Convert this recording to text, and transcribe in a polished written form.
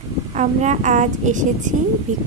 আমরা আজ এসেছি।